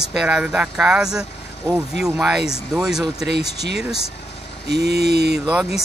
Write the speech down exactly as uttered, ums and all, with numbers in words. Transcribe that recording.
Desesperada da casa, ouviu mais dois ou três tiros e logo em